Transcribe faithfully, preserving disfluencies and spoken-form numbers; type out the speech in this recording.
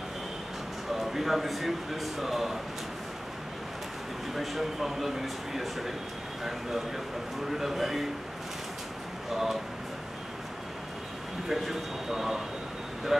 Uh, we have received this uh, intimation from the ministry yesterday, and uh, we have concluded a very uh, effective uh, interaction.